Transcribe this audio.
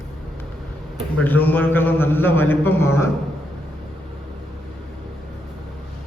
ബെഡ്റൂമുകൾക്കെല്ലാം നല്ല വലിപ്പമാണ്.